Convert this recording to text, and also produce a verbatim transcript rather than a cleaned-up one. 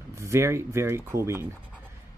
Very, very cool bean.